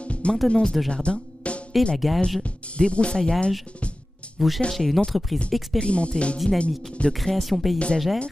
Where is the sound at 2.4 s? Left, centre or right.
Left.